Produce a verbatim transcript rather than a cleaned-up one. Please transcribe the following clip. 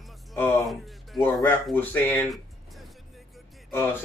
Um, where a rapper was saying uh,